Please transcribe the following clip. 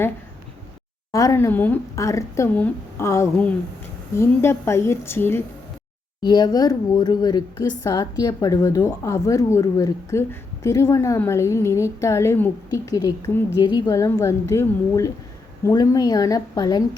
காரணமும் அர்த்தமும் ஆகும். இந்தப் பயிற்சியில் எவர் ஒருவருக்கு சாத்தியப்படுவதோ அவர் ஒருவருக்கு திருவண்ணாமலையில் நினைத்தாலே முக்தி கிடைக்கும் கிரிவலம் வந்து முழுமையான பலன்.